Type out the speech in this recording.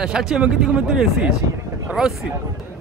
شحال الثمن قلت لكم الدراري؟ نسيت. 64.